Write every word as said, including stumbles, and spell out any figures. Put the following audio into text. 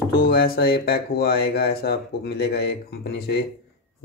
तो ऐसा ये पैक हुआ आएगा, ऐसा आपको मिलेगा ये कंपनी से।